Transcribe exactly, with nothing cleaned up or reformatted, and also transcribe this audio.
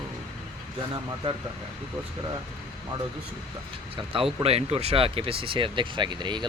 ಜನ ಮಾತಾಡ್ತಾರೆ. ಅದಕ್ಕೋಸ್ಕರ ಮಾಡೋದು ಸೂಕ್ತ. ಸರ್, ತಾವು ಕೂಡ ಎಂಟು ವರ್ಷ K P C C ಅಧ್ಯಕ್ಷರಾಗಿದ್ದರೆ ಈಗ.